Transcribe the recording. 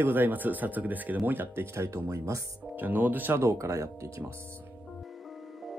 でございます。早速ですけども、やっていきたいと思います。じゃあ、ノーズシャドウからやっていきます。